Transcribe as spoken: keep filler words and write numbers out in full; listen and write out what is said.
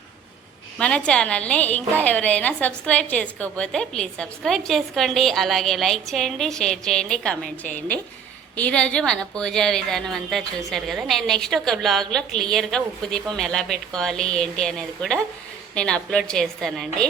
మన ఛానల్ని ఇంకా ఎవరైనా సబ్స్క్రైబ్ చేసుకోకపోతే ప్లీజ్ సబ్స్క్రైబ్ చేసుకోండి. అలాగే లైక్ చేయండి, షేర్ చేయండి, కామెంట్ చేయండి. ఈరోజు మన పూజా విధానం అంతా చూశారు కదా. నేను నెక్స్ట్ ఒక బ్లాగ్లో క్లియర్గా ఉప్పు దీపం ఎలా పెట్టుకోవాలి, ఏంటి అనేది కూడా నేను అప్లోడ్ చేస్తానండి.